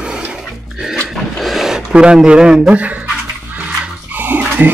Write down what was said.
पूरा अंधेरा है अंदर।